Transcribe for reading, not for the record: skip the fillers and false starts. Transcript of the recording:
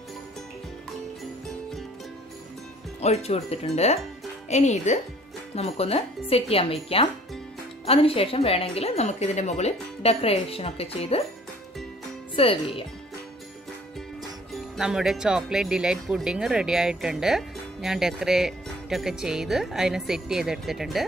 ഒഴിച്ചു കൊടുത്തിട്ടുണ്ട്. ഇനി ഇത് നമുക്കൊന്ന് സെറ്റ് ചെയ്യാൻ വയ്ക്കാം. അതിനുശേഷം വേണമെങ്കിൽ നമുക്കിതിന്റെ മുകളിൽ ഡെക്കറേഷനൊക്കെ ചെയ്ത് സെർവ് ചെയ്യാം. നമ്മുടെ chocolate delight pudding ready ആയിട്ടുണ്ട്. ഞാൻ ഡെക്കറേറ്റ് ഒക്കെ ചെയ്ത് അതിനെ സെറ്റ് ചെയ്തെടുത്തിട്ടുണ്ട്.